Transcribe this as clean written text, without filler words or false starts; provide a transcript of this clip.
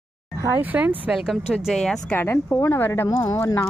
Hi friends, welcome to Jaya's garden. போன வருடமும்